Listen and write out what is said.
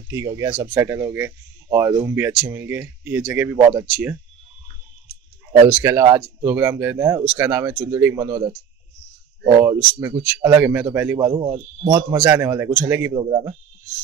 ठीक हो गया, सब सेटल हो गए और रूम भी अच्छे मिल गए। ये जगह भी बहुत अच्छी है। और उसके अलावा आज प्रोग्राम करना है, उसका नाम है चुंदड़ी मनोरथ, और उसमें कुछ अलग है। मैं तो पहली बार हूँ और बहुत मज़ा आने वाला है, कुछ अलग ही प्रोग्राम है।